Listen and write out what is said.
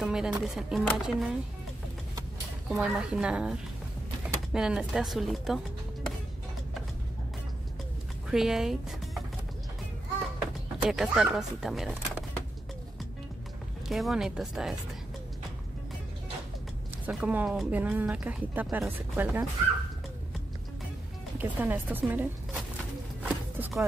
Miren, dicen Imagine, como imaginar. Miren este azulito. Create. Y acá está el rosita, miren. Qué bonito está este. Son como, vienen en una cajita, pero se cuelgan. Aquí están estos, miren. Estos cuadros.